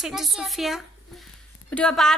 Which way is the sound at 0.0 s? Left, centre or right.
Centre.